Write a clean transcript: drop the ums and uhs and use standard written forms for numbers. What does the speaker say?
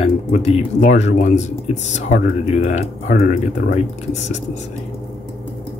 And with the larger ones, it's harder to do that, harder to get the right consistency.